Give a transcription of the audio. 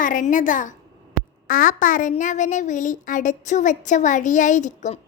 പറഞ്ഞതാ. ആ പറഞ്ഞവനെ വിളി അടച്ചുവച്ച വഴിയായിരിക്കും.